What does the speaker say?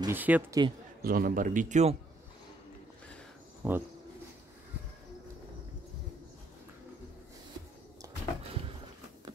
Беседки, зона барбекю. Вот.